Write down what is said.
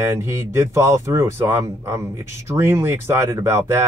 And he did follow through, so I'm extremely excited about that.